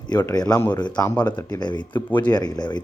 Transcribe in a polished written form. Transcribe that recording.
இவற்றையெல்லாம் ஒரு தாம்பாளத்தட்டிலே வைத்து பூஜை அறையில் வைத்து.